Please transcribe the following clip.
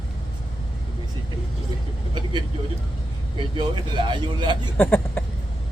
Kay Joey, layo-layo.